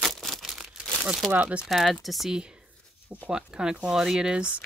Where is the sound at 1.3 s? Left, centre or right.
Right.